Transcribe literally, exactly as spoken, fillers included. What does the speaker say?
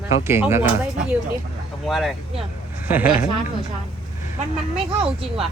เขาเก่งแล้วก็ เอาหัวไปพี่ยืมดิ หัวอะไร เนี่ยหัวชาร์จหัวชาร์จมันมันไม่เข้าจริงว่ะ